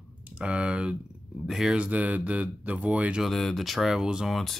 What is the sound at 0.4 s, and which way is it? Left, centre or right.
Speech, right.